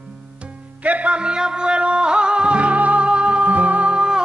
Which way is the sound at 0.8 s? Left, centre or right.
Right.